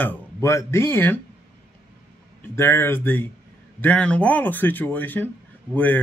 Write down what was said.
But then there's the Darren Waller situation where